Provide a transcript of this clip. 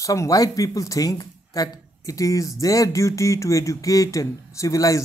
Some white people think that it is their duty to educate and civilize.